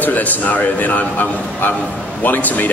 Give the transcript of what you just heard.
Through that scenario, then I'm wanting to meet.